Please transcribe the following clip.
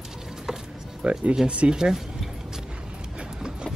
But you can see here.